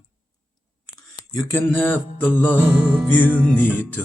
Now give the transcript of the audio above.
You can have the love you need.